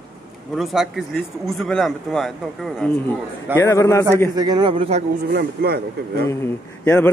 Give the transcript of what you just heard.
1.8 list o'zi bilan bitmaydi, aka, bu narsa, to'g'risi. Yana bir narsaga deganlar 1.8 o'zi bilan bitmaydi, aka, bu ham. Yana bir.